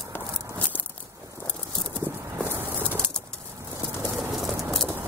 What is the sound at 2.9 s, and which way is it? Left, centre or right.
Bird flight, centre.